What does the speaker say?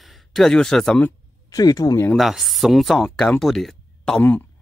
这就是咱们最著名的松赞干布的大墓。